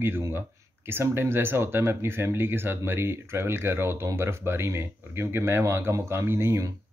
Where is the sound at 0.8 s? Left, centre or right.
Right.